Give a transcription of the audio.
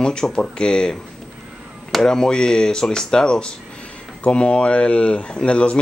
Mucho porque eran muy solicitados. Como en el